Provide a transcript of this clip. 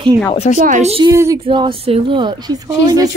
Hang out with her sometimes. Guys, she is exhausted. Look, she's falling asleep.